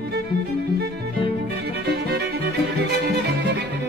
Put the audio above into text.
(no speech)